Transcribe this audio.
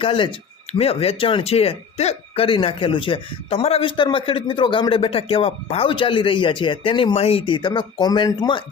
કાલે જ મેં વેચાણ છે તે કરી નાખેલું છે. તમારા વિસ્તારમાં ખેડૂત મિત્રો ગામડે બેઠા કેવા ભાવ ચાલી રહ્યા છે તેની માહિતી તમે કોમેન્ટમાં.